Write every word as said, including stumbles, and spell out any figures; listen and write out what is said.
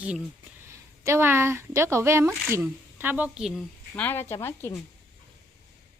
กิน แต่ว่าเดี๋ยวก็แวะมากิน ถ้าบ่กินหมาก็จะมากิน